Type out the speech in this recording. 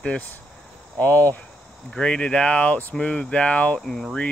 This all graded out, smoothed out, and